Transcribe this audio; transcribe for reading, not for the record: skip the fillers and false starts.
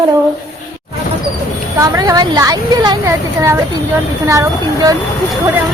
তো আমরা সবাই লাইন দিয়ে লাইন দিয়ে যাচ্ছি। এখানে আমরা তিনজন, পিছনে আরো তিনজন করে।